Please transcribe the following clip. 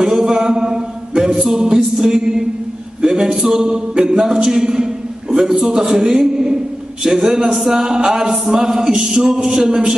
קריובה, באמצעות ביסטרי ובאמצעות בדנרצ'יק ובאמצעות אחרים, שזה נעשה על סמך אישור של ממשלת.